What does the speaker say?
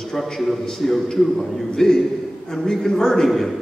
Destruction of the CO2 by UV and reconverting it.